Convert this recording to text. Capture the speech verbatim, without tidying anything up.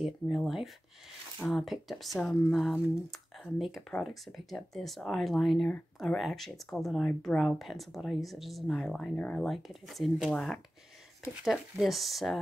It in real life. Uh, picked up some um, uh, makeup products. I picked up this eyeliner, or actually it's called an eyebrow pencil, but I use it as an eyeliner. I like it. It's in black. Picked up this uh,